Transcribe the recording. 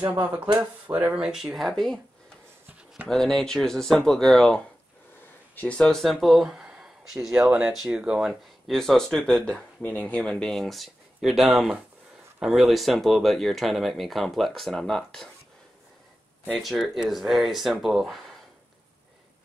Jump off a cliff, whatever makes you happy. Mother Nature is a simple girl. She's so simple, she's yelling at you going, "You're so stupid," meaning human beings. You're dumb. I'm really simple, but you're trying to make me complex, and I'm not. Nature is very simple.